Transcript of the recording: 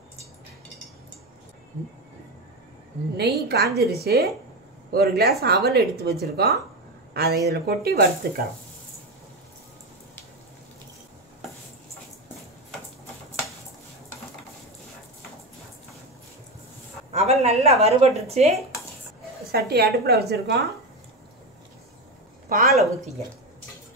நெய் காஞ்சிருச்சு. ஒரு கிளாஸ் அவல் எடுத்து வச்சுருக்கோம். அதை இதில் கொட்டி வறுத்துக்கலாம். அவல் நல்லா வறுபட்டுருச்சு. சட்டி அடுப்பில் வச்சுருக்கோம். பாலை ஊற்றிக்கலாம்.